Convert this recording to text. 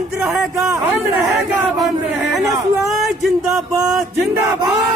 बंद रहेगा, बंद रहेगा, बंद रहेगा। NSUI जिंदाबाद, जिंदाबाद।